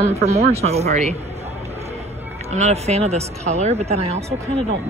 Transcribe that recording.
For more Snuggle Party. I'm not a fan of this color, but then I also kind of don't